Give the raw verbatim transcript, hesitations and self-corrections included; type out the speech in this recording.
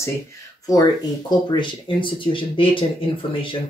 For a corporation institution, data and information.